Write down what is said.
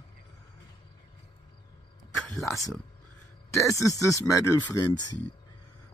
Klasse. Das ist das Metal Frenzy.